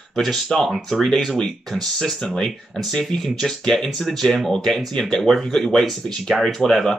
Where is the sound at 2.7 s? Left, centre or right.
Centre.